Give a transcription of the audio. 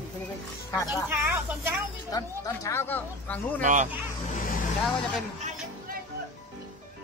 คาดว่า ตอนเช้า ตอนเช้าก็ฝั่งนู้นนะ เช้าก็จะเป็น